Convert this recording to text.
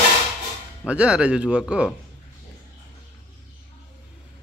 मजा आ रहा है जुजुआ को।